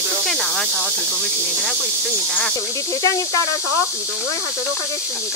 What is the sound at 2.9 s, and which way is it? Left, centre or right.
Speech, left.